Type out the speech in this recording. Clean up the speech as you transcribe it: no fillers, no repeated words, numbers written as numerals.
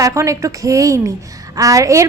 এখন একটু খেয়েই নিই। আর এর